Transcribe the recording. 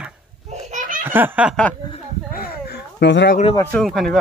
Nosra guri barsung khaniba.